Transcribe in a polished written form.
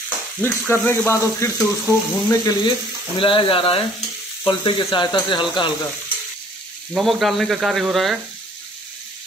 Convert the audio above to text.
Mix करने के बाद और फिर से उसको भूनने के लिए मिलाया जा रहा है पलटे की सहायता से हल्का हल्का। नमक डालने का कार्य हो रहा है।